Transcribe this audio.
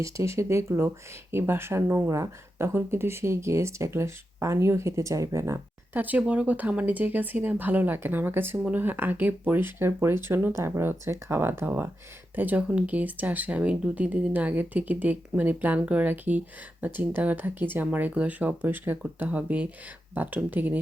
Guest এসে দেখলো এই বাসা নোংরা, তখন কিন্তু সেই গেস্ট এক গ্লাস পানিও খেতে চাইবে না। তার চেয়ে বড় কথা, আমার নিজের কাছেই না ভালো লাগে না। আমার কাছে মনে হয় আগে পরিষ্কার পরিচ্ছন্ন, তারপরে হচ্ছে খাওয়া দাওয়া। তাই যখন গেস্ট আসে আমি 2-3 দিন আগে থেকে মানে প্ল্যান করে রাখি বা চিন্তা করে থাকি যে আমার এগুলো সব পরিষ্কার করতে হবে, বাথরুম থেকে নিয়ে।